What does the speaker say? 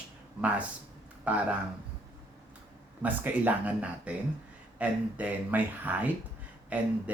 Mas parang mas kailangan natin. And then may height. And